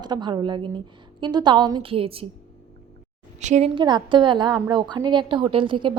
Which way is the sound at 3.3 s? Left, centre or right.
Right.